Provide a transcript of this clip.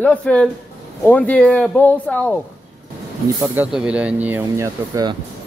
Löffel und die Bowls auch. Не подготовили они, у меня только.